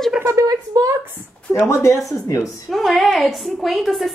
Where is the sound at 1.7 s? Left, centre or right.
Left.